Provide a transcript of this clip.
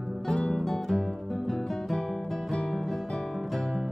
(no speech)